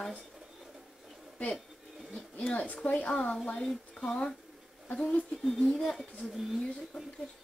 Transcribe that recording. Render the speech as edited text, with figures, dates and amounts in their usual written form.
But you know, it's quite a loud car. I don't know if you can hear it because of the music. Let me just.